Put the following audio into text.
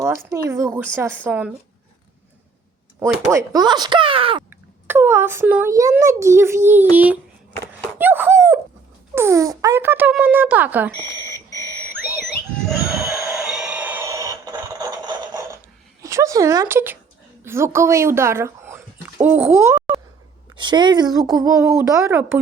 Класний вигуся сон. Ой, ой, важка! Класно, я надів її. Юху! Пф, а яка там в мене атака? Що це значить? Звуковий удар. Ого! Ще від звукового удара.